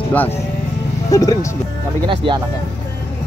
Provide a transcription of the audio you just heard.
11. 2011. Yang bikin es dia anaknya.